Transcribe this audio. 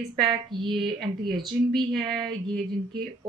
Pack ये anti ageing भी है, ये जिनके।